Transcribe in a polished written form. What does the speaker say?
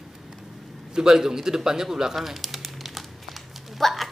Dibalik dong, itu depannya apa belakangnya?